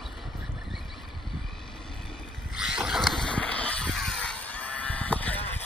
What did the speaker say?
(no speech)